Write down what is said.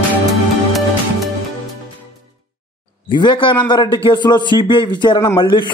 వివేకానందరెడ్డి కేసులో సిబిఐ విచారణ మళ్లీ.